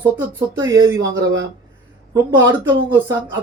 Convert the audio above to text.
சொத்தை எழுதி வாங்குறவன், ரொம்ப அடுத்தவங்க.